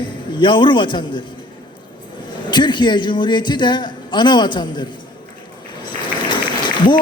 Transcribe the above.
Yavru vatandır. Türkiye Cumhuriyeti de ana vatandır. Bu